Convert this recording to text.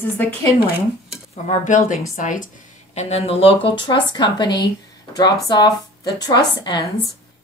This is the kindling from our building site, and then the local truss company drops off the truss ends.